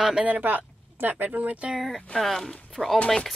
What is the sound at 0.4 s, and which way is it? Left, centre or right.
Speech, right.